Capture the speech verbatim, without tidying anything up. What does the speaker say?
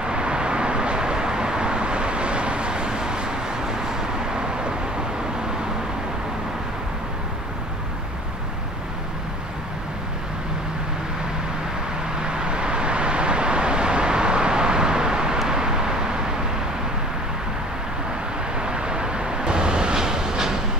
(no speech)